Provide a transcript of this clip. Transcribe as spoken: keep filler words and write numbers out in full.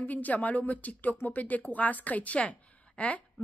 Vinn dir mwa lor mo TikTok, mo pe dekouraz kretien. Hein?